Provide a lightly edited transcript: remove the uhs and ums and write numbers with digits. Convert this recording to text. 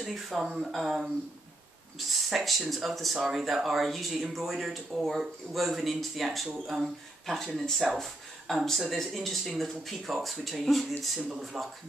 From sections of the saree that are usually embroidered or woven into the actual pattern itself. So there's interesting little peacocks, which are usually the symbol of luck.